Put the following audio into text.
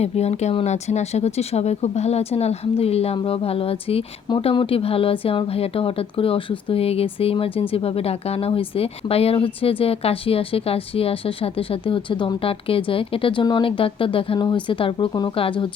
Everyone, কেমন আছেন? আশা করছি সবাই খুব ভালো আছেন। আলহামদুলিল্লাহ আমরাও ভালো আছি, মোটামুটি ভালো আছি। আমার ভাইয়াটা হঠাৎ করে অসুস্থ হয়ে গেছে, ইমার্জেন্সি ভাবে ঢাকা আনা হয়েছে। ভাইয়ার হচ্ছে যে কাশি আসে, কাশি আসার সাথে সাথে হচ্ছে দমটা আটকে যায়। এটার জন্য অনেক ডাক্তার দেখানো হয়েছে, তারপর কোনো কাজ হচ্ছে।